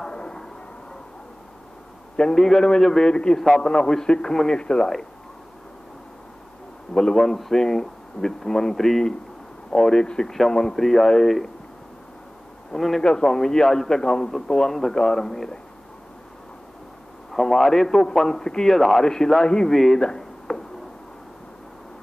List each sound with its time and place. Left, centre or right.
0.0 s a sound: centre
2.1 s a man's voice: centre
3.1 s a man's voice: left
6.9 s a man's voice: centre
10.8 s a man's voice: centre
12.7 s a man's voice: centre
17.3 s a man's voice: centre
19.7 s speech: centre
20.0 s a sound: centre